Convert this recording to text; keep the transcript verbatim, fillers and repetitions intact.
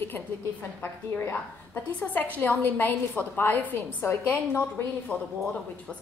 Significantly different bacteria. But this was actually only mainly for the biofilm. So again, not really for the water, which was